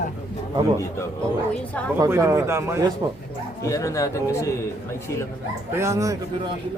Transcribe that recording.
Opo. Dito. Oo, yun sa Baka pwede mo idamay. Yes po. I-ano natin kasi maiksi lang naman. Kaya nga, kapiraso lang.